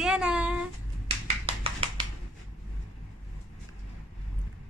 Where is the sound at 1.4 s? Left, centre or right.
Centre.